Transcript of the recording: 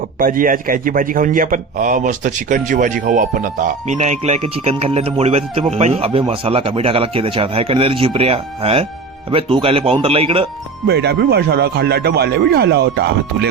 पप्पाजी, आज कायची भाजी खाऊन घे आपण? हा, मस्त चिकनची भाजी खाऊ आपण आता. मी ना ऐकलंय की चिकन खाल्ल्यानं मूळव्याध होते पप्पाजी. अबे, मसाला कमी टाका लागते त्याच्यात, आहे का नाही रे झिपऱ्या? हा, अबे, तू काय पाहून राहिला इकडं? मेरा बी मसाला खाल्ला तर मला बी झाला होता. अबे, तुले.